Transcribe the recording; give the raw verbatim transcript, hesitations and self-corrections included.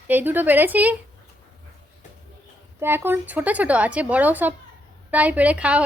এই দুটো পেরেছি। তো এখন ছোট ছোট আছে, বড় সব প্রায় পেরে খাওয়া।